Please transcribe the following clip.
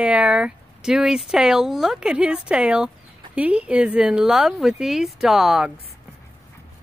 There, Dewey's tail, look at his tail. He is in love with these dogs.